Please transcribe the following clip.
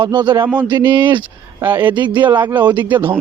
বদনজর এমন জিনিস, এদিক দিয়ে লাগলে ওই দিক দিয়ে ধ্বংস।